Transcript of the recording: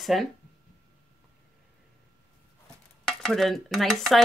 Put a nice size.